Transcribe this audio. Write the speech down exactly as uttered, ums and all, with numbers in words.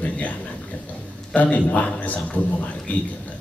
Menjangan gitu. Tadi wang sampun memargi gitu.